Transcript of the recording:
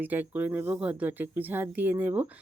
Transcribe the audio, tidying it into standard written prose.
করে নেব, ঘর দুয়ারটা একটু ঝাঁট দিয়ে নেব।